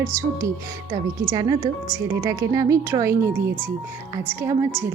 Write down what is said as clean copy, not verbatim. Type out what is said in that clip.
ছুটি। তবে কি জানো তো, ছেলেটাকে না আমি ড্রয়িংয়ে দিয়েছি। আজকে আমার ছেলে।